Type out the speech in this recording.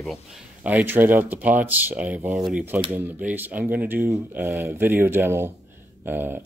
I tried out the pots. I have already plugged in the base. I'm going to do a video demo.